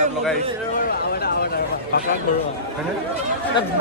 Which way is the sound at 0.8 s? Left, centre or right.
Left.